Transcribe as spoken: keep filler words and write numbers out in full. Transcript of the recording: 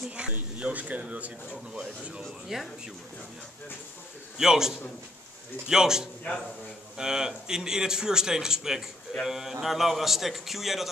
Joost kennen dat hij het ook nog wel even zal uh, Ja? cueën. Ja. Joost. Joost. Uh, in, in het vuursteengesprek uh, naar Laura Stek, cue jij dat?